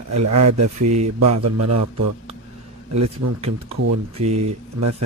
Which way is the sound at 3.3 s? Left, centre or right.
Centre.